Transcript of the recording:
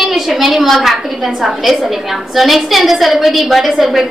Wish many more happy returns of day சொல்லிக்கலாம். So next எந்த celebrity birthday celebrate.